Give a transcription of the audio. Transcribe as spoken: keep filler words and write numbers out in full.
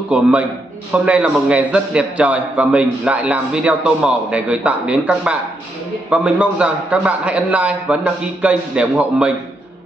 Của mình. Hôm nay là một ngày rất đẹp trời và mình lại làm video tô màu để gửi tặng đến các bạn. Và mình mong rằng các bạn hãy ấn like và ấn đăng ký kênh để ủng hộ mình.